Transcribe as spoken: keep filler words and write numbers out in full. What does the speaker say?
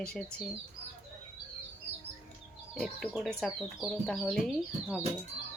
এসেছি। একটু করে সাপোর্ট করো, তাহলেই হবে।